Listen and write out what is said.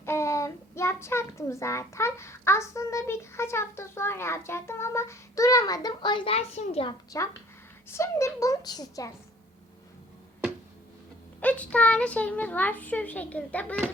Yapacaktım zaten. Aslında birkaç hafta sonra yapacaktım ama duramadım. O yüzden şimdi yapacağım. Şimdi bunu çizeceğiz. Üç tane şeyimiz var. Şu şekilde.